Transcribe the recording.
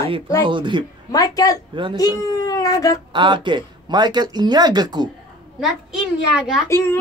Deep, how deep? Michael You understand? Ingagaku. Okay, Michael Inyagaku. Not Inyaga.